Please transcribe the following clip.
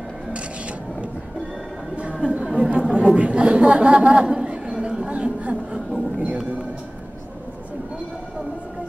私、方角が難し